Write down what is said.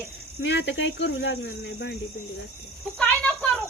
मी आता काय करू लागणार नाही भांडी बिंडी घासले. तू काय नको करू.